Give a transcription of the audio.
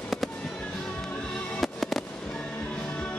(no speech)